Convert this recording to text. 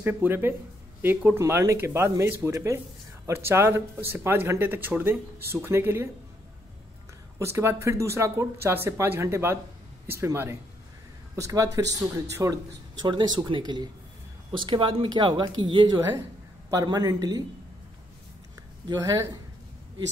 पे पूरे पे एक कोट मारने के बाद में इस पूरे पे और 4 से 5 घंटे तक छोड़ दें सूखने के लिए। उसके बाद फिर दूसरा कोट 4 से 5 घंटे बाद इस पे मारें। उसके बाद फिर छोड़ दें सूखने के लिए। उसके बाद में क्या होगा कि ये जो है परमानेंटली जो है।